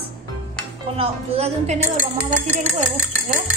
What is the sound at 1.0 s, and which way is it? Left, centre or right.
A woman's voice, right.